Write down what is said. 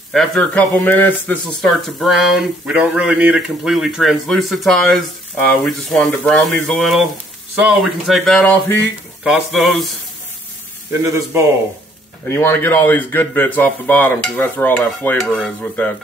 After a couple minutes, this will start to brown. We don't really need it completely translucentized. We just wanted to brown these a little. So we can take that off heat, toss those into this bowl. And you want to get all these good bits off the bottom because that's where all that flavor is with that.